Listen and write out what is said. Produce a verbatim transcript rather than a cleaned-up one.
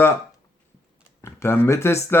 Pembe testler.